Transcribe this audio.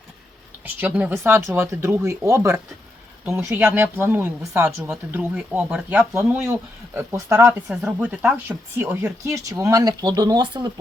Щоб не висаджувати другий оберт, тому що я не планую висаджувати другий оберт. Я планую постаратися зробити так, щоб ці огірки, щоб у мене плодоносили.